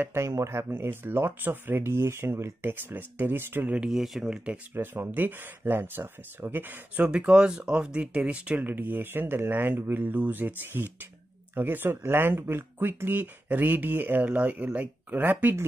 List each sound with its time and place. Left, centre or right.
0.1 s speech: right
0.7 s speech: right
3.6 s speech: centre
3.9 s speech: centre
4.7 s speech: right
7.0 s speech: centre; by 14.3 s right
14.3 s speech: right